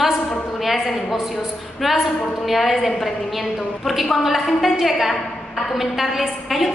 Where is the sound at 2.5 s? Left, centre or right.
Centre.